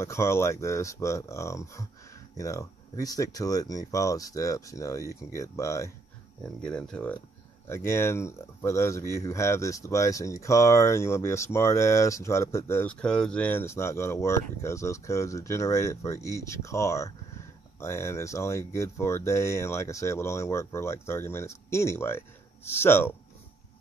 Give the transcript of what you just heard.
A car like this, but you know, if you stick to it and you follow steps, you know, you can get by and get into it. Again, for those of you who have this device in your car and you want to be a smart ass and try to put those codes in, it's not going to work because those codes are generated for each car and it's only good for a day, and like I said, it will only work for like 30 minutes anyway. So